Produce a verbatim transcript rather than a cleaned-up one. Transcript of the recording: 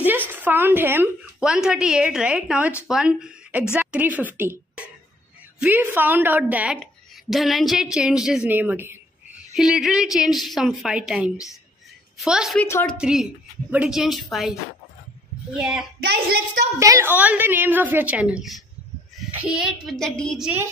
Just found him one thirty-eight, right? Now it's one exact three fifty. We found out that Dhananjay changed his name again. He literally changed some five times. First we thought three, but he changed five. Yeah. Guys, let's stop. Tell all the names of your channels. Create with the D J.